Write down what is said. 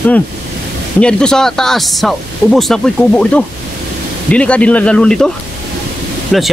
Nya dito sa taas, sa ubos na po'y kubo dito. Dili ka din dalhon dito. Wala.